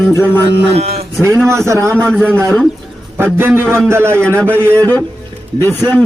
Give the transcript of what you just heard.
శ్రీనివాస రామానుజం గారు 1887 డిసెంబర్.